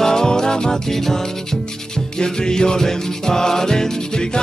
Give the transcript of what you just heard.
La hora matinal y el río Lempa lento y